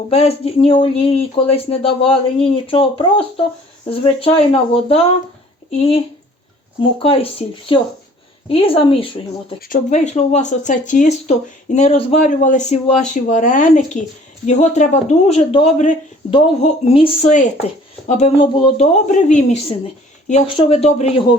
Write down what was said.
Без ні олії колись не давали, ні нічого. Просто звичайна вода і мука і сіль. Все. І замішуємо так. Щоб вийшло у вас оце тісто і не розварювалися ваші вареники, його треба дуже добре довго місити, аби воно було добре вимісене. І якщо ви добре його